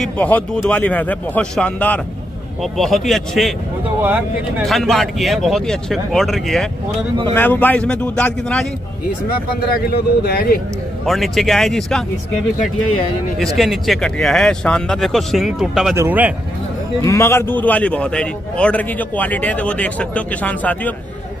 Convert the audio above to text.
बहुत दूध वाली भैंस है, बहुत शानदार और बहुत ही अच्छे थन बाट की है, बहुत ही अच्छे ऑर्डर की है। तो महबूब भाई इसमें दूध दाद कितना है जी? इसमें 15 किलो दूध है जी। और नीचे क्या है जी इसका? इसके भी कटिया ही है जी। इसके नीचे कटिया है, शानदार। देखो सिंग टूटा हुआ जरूर है मगर दूध वाली बहुत है जी। ऑर्डर की जो क्वालिटी है वो देख सकते हो किसान साथियों।